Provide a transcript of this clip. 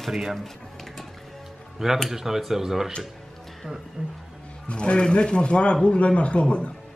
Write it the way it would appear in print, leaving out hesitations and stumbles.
Prijem. Vjerojatno ćeš na WC-u završiti. E, nećemo stvarati gužvu da ima slobodno.